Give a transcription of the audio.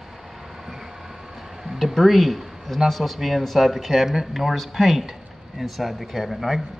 Debris is not supposed to be inside the cabinet, nor is paint inside the cabinet. Now, I